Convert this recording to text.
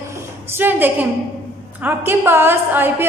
Student देखें, आपके पास IP.